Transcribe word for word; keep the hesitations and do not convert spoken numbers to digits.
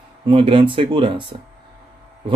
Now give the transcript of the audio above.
Uma grande segurança.